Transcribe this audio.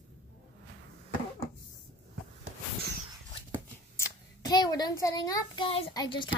Okay, we're done setting up, guys. I just have